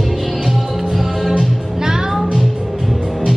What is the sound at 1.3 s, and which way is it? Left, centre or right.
Music, right.